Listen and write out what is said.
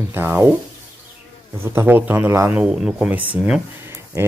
Quintal. Eu vou estar voltando lá no comecinho.